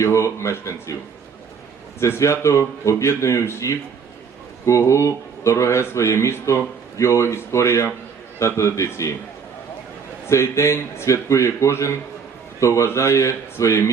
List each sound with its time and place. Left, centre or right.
0.0 s speech: left
2.0 s speech: left
4.9 s speech: left
10.2 s speech: left